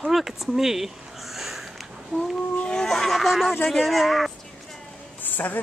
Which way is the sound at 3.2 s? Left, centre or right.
Centre.